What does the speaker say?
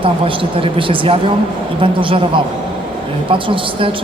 Tam właśnie te ryby się zjawią i będą żerowały. Patrząc wstecz,